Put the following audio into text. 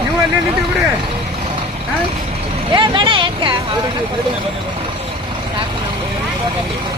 ನೀವು ಅಲ್ಲೇ ನಿಂತು ಬಿಡ್ರಿ. ಏ ಬೇಡ, ಯಾಕೆ? ಸಾಕು ನಮ್ಗೆ.